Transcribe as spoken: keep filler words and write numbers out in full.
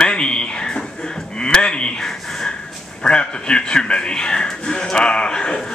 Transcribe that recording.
Many, many, perhaps a few too many, uh,